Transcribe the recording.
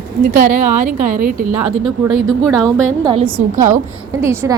കര ആരും കയറിയിട്ടില്ല. അതിന്റെ കൂടെ ഇതും കൂടെ ആകുമ്പോൾ എന്തായാലും സുഖമാവും. എന്റെ ഈശ്വര.